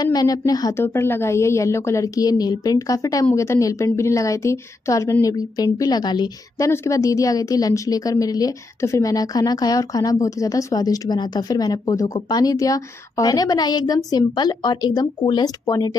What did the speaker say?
Then मैंने अपने हाथों पर लगाई है येलो कलर की ये नेल पेंट। काफ़ी टाइम हो गया था नेल पेंट भी नहीं लगाई थी, तो आज मैंने नेल पेंट भी लगा ली। Then उसके बाद दीदी आ गई थी लंच लेकर मेरे लिए, तो फिर मैंने खाना खाया और खाना बहुत ही ज़्यादा स्वादिष्ट बना था। फिर मैंने पौधों को पानी दिया और मैंने बनाई एकदम सिंपल और एकदम कूलेस्ट पॉनीटेल।